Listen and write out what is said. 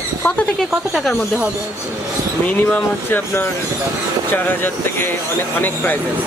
কত থেকে কত টাকার মধ্যে হবে? মিনিমাম হচ্ছে আপনার 4000 থেকে অনেক অনেক প্রাইস আছে।